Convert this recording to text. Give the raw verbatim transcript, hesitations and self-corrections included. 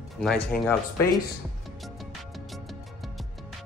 Nice hangout space.